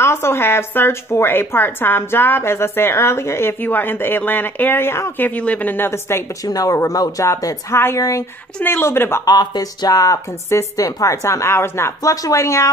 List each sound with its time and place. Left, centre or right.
0.0 s a woman's voice: left
3.6 s speech: left
5.2 s speech: left
5.9 s a woman's voice: left
6.4 s speech: left
7.7 s a woman's voice: left
9.2 s a woman's voice: left
12.1 s a woman's voice: left